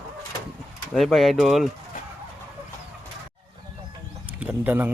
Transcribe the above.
Bye bye, idol. Ganda ng